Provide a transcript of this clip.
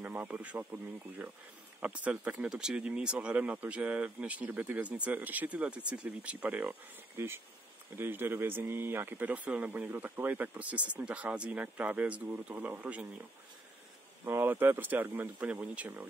Nemá porušovat podmínku, že jo. A tak mi to přijde divný s ohledem na to, že v dnešní době ty věznice řeší tyhle ty citlivý případy, jo. Když jde do vězení nějaký pedofil nebo někdo takovej, tak prostě se s ním zachází jinak právě z důvodu tohohle ohrožení, jo. No ale to je prostě argument úplně o ničem, jo.